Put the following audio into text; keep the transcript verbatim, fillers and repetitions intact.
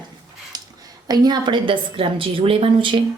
અહીંયા આપણે દસ ગ્રામ જીરું લેવાનું છે.